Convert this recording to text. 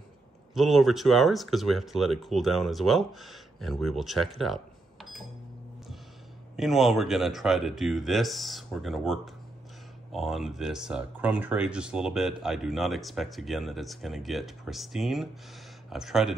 A little over 2 hours because we have to let it cool down as well, and we will check it out. Meanwhile, we're gonna try to do this. We're gonna work on this crumb tray just a little bit. I do not expect, again, that it's gonna get pristine. I've tried to